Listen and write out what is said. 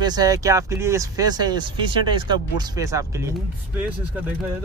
Space है, क्या आपके लिए स्पेस है, सफिशिएंट है इसका बूट स्पेस आपके लिए? बूट स्पेस इसका देखा जाए।